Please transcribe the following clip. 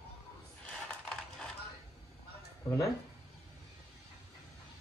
হবে না?